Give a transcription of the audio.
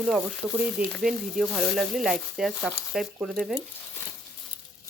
অবশ্য করেই দেখবেন। ভিডিও ভালো লাগলে like, share, subscribe করে দেবেন।